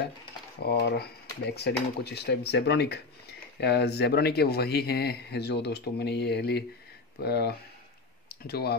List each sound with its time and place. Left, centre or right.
0.6 s speech: left